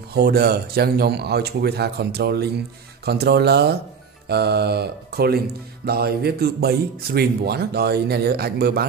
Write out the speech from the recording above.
Holder។ អញ្ចឹងខ្ញុំឲ្យឈ្មោះវាថា controller cooling ដោយវាគឺ3 3 in 1 ដោយអ្នកអាចមើលបាន។